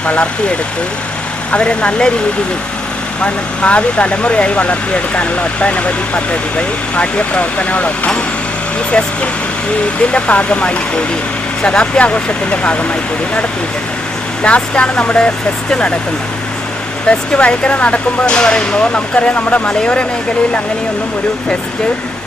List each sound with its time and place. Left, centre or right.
0.0 s speech: left
1.5 s speech: left
3.2 s speech: left
14.4 s speech: left
17.1 s speech: left